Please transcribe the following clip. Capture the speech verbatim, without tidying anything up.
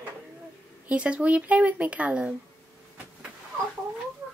He says, will you play with me, Callum?